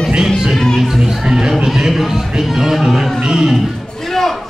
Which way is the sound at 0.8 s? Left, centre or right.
Centre.